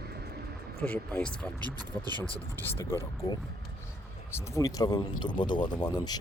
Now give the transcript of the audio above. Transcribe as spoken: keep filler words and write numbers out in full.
Proszę Państwa, Jeep z dwa tysiące dwudziestego roku z dwulitrowym turbodoładowanym.